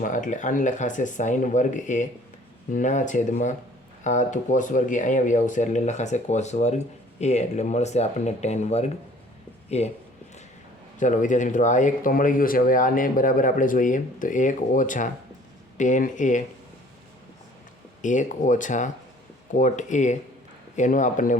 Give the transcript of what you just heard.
એટલે આને લખાશે સાઇન વર્ગ એ ના છેદમાં આ હતું કોસ વર્ગ એ, અહીંયા આવી આવશે એટલે લખાશે કોસ વર્ગ એ, એટલે મળશે આપણને ટેન વર્ગ એ. ચલો વિદ્યાર્થી મિત્રો, આ એક તો મળી ગયું છે. હવે આને બરાબર આપણે જોઈએ તો એક ઓછા ટેન એ, એક ઓછા કોટ એ, એનું આપણને.